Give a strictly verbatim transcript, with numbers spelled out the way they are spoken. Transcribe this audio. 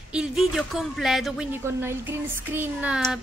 Il video completo, quindi con il green screen.